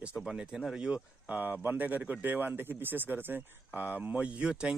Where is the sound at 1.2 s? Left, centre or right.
Right.